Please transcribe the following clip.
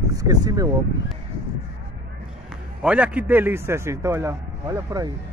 Esqueci meu óculos. Olha que delícia, gente. Olha, olha por aí.